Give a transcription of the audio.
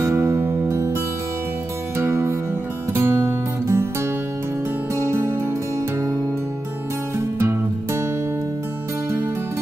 (no speech)